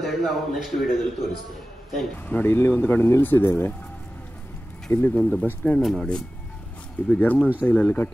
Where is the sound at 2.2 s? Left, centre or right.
Left.